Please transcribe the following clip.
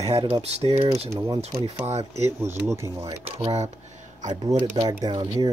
I had it upstairs in the 125. It was looking like crap. I brought it back down here.